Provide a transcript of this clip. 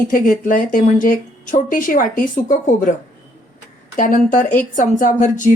इथे घेतलंय ते म्हणजे एक छोटीशी वाटी सुकं खोबरं, त्यानंतर एक चमचाभर जिरं.